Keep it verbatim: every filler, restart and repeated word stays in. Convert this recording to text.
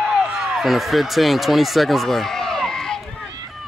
From the fifteen, twenty seconds left.